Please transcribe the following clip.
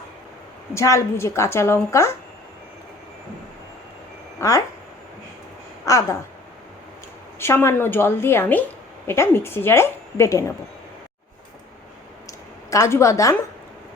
ঝাল বুঝে কাঁচা লঙ্কা আর আদা। সামান্য জল দিয়ে আমি এটা মিক্সি জারে বেটে নেব। কাজু বাদাম।